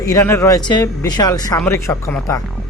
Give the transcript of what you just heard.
ইরানের রয়েছে বিশাল সামরিক সক্ষমতা।